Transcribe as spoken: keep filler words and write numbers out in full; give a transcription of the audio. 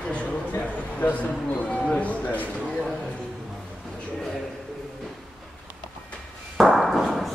Cassa buona, due esterni.